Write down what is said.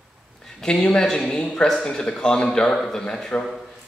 Can you imagine me pressed into the common dark of the metro?